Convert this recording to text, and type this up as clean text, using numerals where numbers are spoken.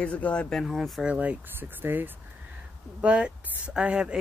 Days ago, I've been home for like 6 days, but I have